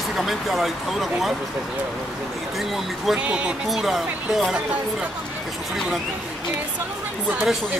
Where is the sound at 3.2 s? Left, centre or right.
Centre.